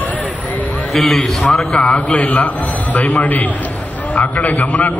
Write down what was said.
ಇಲ್ಲಿ ಸ್ಮಾರಕ ಆಗ್ಲೇ ಇಲ್ಲ, ದಯಮಾಡಿ ಆ ಕಡೆ ಗಮನ.